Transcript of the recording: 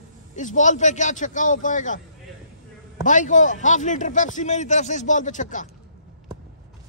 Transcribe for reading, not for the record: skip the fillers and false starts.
इस बॉल पे क्या छक्का हो पाएगा? भाई को हाफ लीटर पेप्सी मेरी तरफ से इस बॉल पे छक्का।